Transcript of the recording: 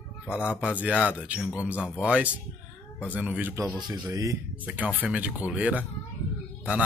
Fala, rapaziada, Dinho Gomes na voz, fazendo um vídeo pra vocês aí. Isso aqui é uma fêmea de coleira, tá na